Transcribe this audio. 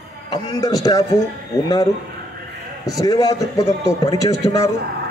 అందరు స్టాఫ్ ఉన్నారు, సేవా దృక్పథంతో పనిచేస్తున్నారు.